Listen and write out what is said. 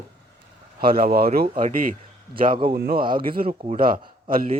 ಹಲವಾರು ಅಡಿ ಜಾಗವನ್ನು ಅಗೆದರೂ ಕೂಡ ಅಲ್ಲಿ.